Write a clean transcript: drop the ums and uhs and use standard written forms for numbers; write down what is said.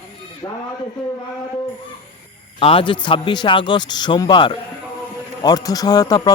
আজ 26শে আগস্ট সোমবার অর্থ সহায়তা।